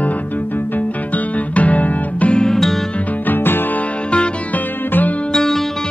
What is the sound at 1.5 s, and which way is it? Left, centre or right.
Music, left.